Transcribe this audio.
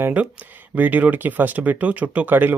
Land BT రోడ్కి first bit, చుట్టూ కడీలు.